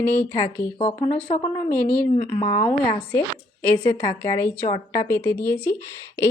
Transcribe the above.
মেনেই থাকে, কখনো সখনো মেনির মাও এসে থাকে। আর এই চটটা পেতে দিয়েছি। এই।